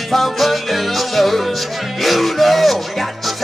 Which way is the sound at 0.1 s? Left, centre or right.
Centre.